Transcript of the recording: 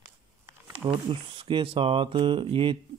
और उसके साथ ये।